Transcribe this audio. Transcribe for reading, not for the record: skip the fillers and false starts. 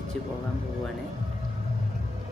തിരിച്ചു പോകാൻ പോവുകയാണ്.